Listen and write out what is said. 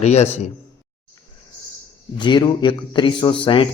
રહ્યા છે. જીરું 3160.